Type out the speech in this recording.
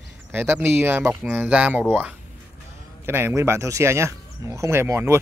Cái táp ni bọc da màu đỏ. Cái này là nguyên bản theo xe nhá, nó không hề mòn luôn.